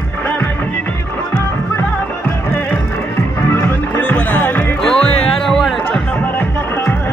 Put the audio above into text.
ओए यार।